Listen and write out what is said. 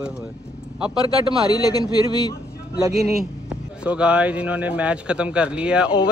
Upper cut मारी लेकिन फिर भी लगी नहीं। सो गाइस इन्होंने मैच ख़त्म कर लिया है। ओवर।